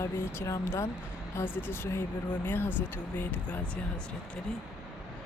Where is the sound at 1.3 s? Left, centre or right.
Left.